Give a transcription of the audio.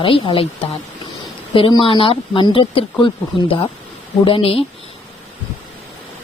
அழைத்தார். பெருமானார் மன்றத்திற்குள் புகுந்தார். உடனே.